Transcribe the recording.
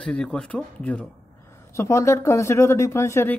Is equals to 0. So for that, consider the differential.